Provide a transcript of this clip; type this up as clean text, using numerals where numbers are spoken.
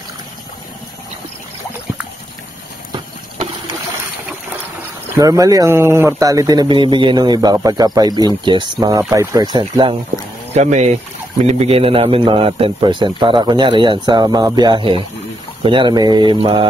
Normally, ang mortality na binibigay ng iba kapag ka 5 inches, mga 5% lang. Kami, binibigay na namin mga 10% para kunyari yan, sa mga biyahe. Kunyari may